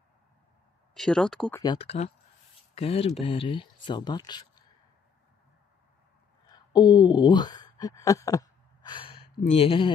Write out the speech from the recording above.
W środku kwiatka gerbery. Zobacz. Uuu. Nie.